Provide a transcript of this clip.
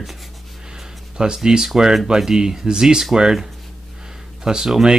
Plus d squared by dz squared plus omega.